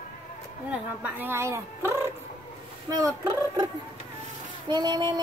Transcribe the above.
Ini là bạn ngay này. Mèo. Mèo mèo mèo.